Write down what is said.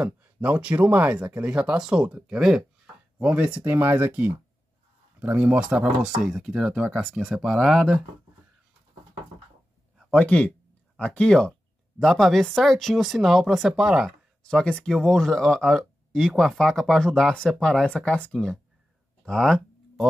Não tiro mais, aquela aí já tá solta. Quer ver? Vamos ver se tem mais aqui, pra mim mostrar pra vocês. Aqui já tem uma casquinha separada. Olha aqui. Aqui, ó, dá pra ver certinho o sinal pra separar. Só que esse aqui eu vou ir com a faca pra ajudar a separar essa casquinha, tá? Ó.